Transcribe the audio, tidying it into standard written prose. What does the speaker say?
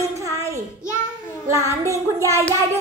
ดึงใคร ยาย หลานดึงคุณยายยายดึง